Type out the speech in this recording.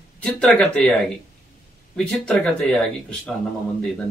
ಚಿತ್ರಕಥೆಯಾಗಿ, ವಿಚಿತ್ರ ಕಥೆಯಾಗಿ ಕೃಷ್ಣ ನಮ್ಮ ಮುಂದೆ ಇದನ್ನು.